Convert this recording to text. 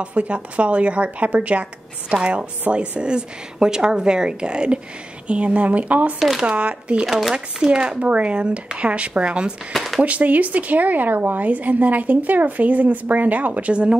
We got the Follow Your Heart Pepper Jack style slices, which are very good. And then we also got the Alexia brand hash browns, which they used to carry at our Weis, and then I think they're phasing this brand out, which is annoying.